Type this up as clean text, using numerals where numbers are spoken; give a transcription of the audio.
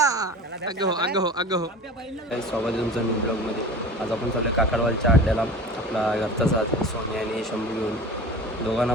अगो अगो अगो. स्वागत आहे तुमचं न्यू ब्लॉगमध्ये. आज आपण चाललो काकडवालच्या अड्ड्याला, आपला घरचा साथ सोनी आणि शंभू घेऊन दोघांना.